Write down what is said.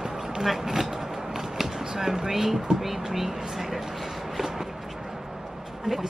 Night. So I'm really, really, really excited.